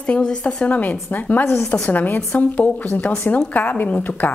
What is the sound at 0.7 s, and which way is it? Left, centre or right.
A woman's voice, left.